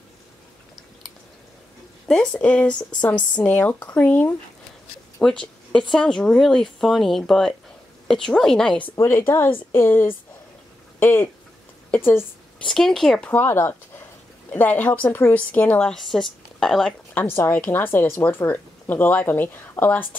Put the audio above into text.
This is some snail cream, which it sounds really funny, but it's really nice. What it does is it's a skincare product that helps improve skin elasticity. I'm sorry, I cannot say this word for the life of me.